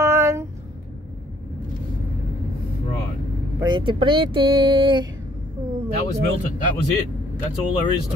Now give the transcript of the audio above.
Right. Pretty, pretty. Oh my That was God. Milton. That was it. That's all there is to